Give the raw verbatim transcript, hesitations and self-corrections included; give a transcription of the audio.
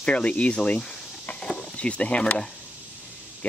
Fairly easily. Just use the hammer to get